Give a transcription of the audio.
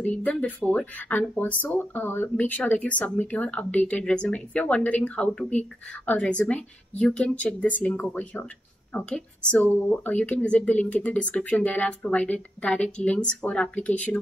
Read them before and also make sure that you submit your updated resume. If you're wondering how to make a resume, you can check this link over here. Okay, so you can visit the link in the description. There I've provided direct links for application.